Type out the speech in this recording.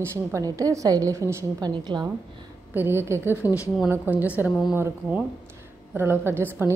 Finishing பண்ணிவிட்டு சைட்லேயே finishing பண்ணிக்கலாம். பெரிய கேக்கு ஃபினிஷிங் பண்ண கொஞ்சம் சிரமமாக இருக்கும். ஓரளவுக்கு அட்ஜஸ்ட் பண்ணி.